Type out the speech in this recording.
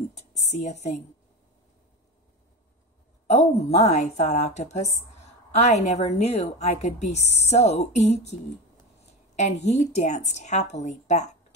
See a thing. "Oh my," thought Octopus, "I never knew I could be so inky." And he danced happily back.